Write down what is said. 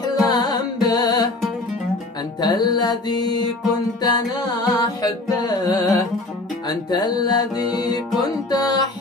أحلم به، أنت الذي كنت أنا أحبه، أنت الذي كنت.